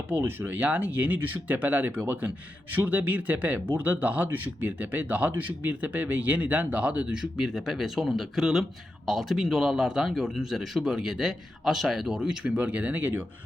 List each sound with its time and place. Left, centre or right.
0.1 s speech: right